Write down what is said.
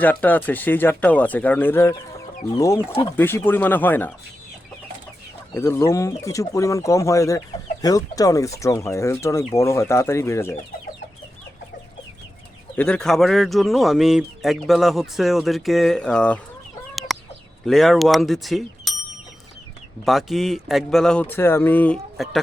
জাতটা আছে সেই জাতটাও আছে, কারণ এদের লোম খুব বেশি পরিমাণে হয় না, এদের লোম কিছু পরিমাণ কম হয়, এদের হেলথটা অনেক স্ট্রং হয়, হেলথটা অনেক বড় হয়, তাড়াতাড়ি বেড়ে যায়। এদের খাবারের জন্য আমি একবেলা হচ্ছে ওদেরকে লেয়ার 1 দিচ্ছি, বাকি একবেলা হচ্ছে আমি একটা।